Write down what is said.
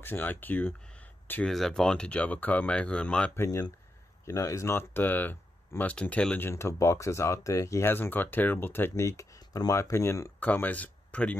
IQ to his advantage over Commey, who in my opinion, you know, is not the most intelligent of boxers out there. He hasn't got terrible technique, but in my opinion, Commey's pretty